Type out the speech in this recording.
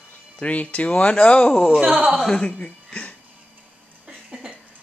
3, 2, 1, oh! No.